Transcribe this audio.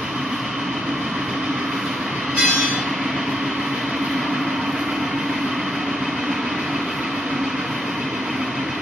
(no speech)